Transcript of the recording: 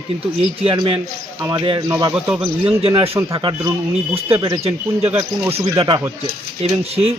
কিন্তু এই চেয়ারম্যান আমাদের নবাগত এবং ইয়ং জেনারেশন থাকার দরুন উনি বুঝতে পেরেছেন কোন জায়গায় কোন অসুবিধাটা হচ্ছে এবং সেই।